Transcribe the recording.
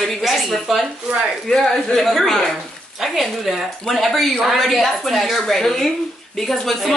Be ready. It's just for fun. Right. Yeah, it's just Period. I can't do that. Whenever you're ready, that's when you're ready. Really? Because when someone